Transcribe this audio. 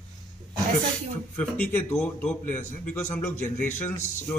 ऐसा क्यों? 50 के दो प्लेयर्स हैं, because हम लोग जनरेशन्स जो।